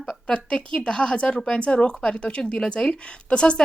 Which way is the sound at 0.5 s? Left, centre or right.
Left.